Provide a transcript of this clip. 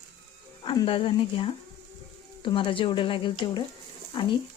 अंदाजाने घ्या, तुम्हाला जेवढं लागेल तेवढं. आणि